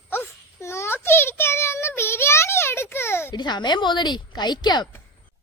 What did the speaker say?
ഉഫ്, നോക്കിയിരിക്കാതെ ഒന്ന് ബിരിയാണി എടുക്ക്. എടി, സമയം പോന്നടി, കഴിക്കാം.